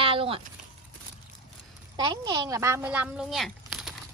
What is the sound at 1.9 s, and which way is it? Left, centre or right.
Speech, centre.